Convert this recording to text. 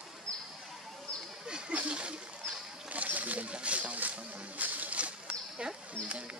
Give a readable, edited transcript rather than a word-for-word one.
Đi lên trắng cái trong.